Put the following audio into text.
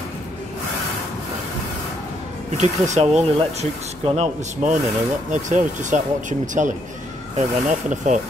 Ridiculous how all the electric's gone out this morning. And like I say, I was just sat watching my telly and it went off, and I thought,